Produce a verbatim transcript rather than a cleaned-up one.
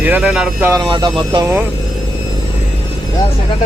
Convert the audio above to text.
ఈయననే నడుపుతాడు అనమాట మొత్తము. సెకండ్.